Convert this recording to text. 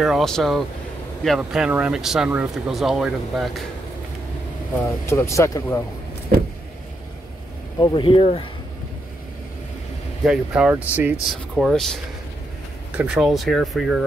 Also, you have a panoramic sunroof that goes all the way to the back, to the second row. Over here, you got your powered seats, of course. Controls here for your